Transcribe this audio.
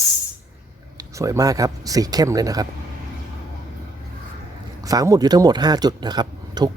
สวยมากครับ สีเข้มเลยนะครับ ฝังหมุดอยู่ทั้งหมด 5 จุดนะครับ ทุก